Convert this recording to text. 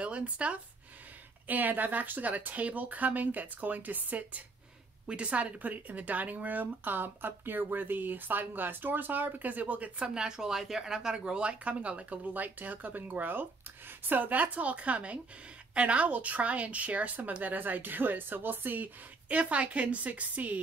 And stuff. And I've actually got a table coming that's going to sit. We decided to put it in the dining room up near where the sliding glass doors are because it will get some natural light there. And I've got a grow light coming, I like a little light to hook up and grow. So that's all coming. And I will try and share some of that as I do it. So we'll see if I can succeed.